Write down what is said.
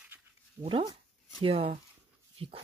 Oder? Ja, wie cool.